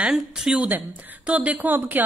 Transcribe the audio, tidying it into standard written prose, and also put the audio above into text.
And threw them. तो अब देखो अब क्या।